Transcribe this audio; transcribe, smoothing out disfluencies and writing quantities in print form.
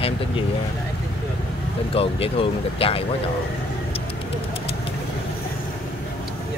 Em tên gì? Tên Cường, dễ thương, đẹp trai quá trời.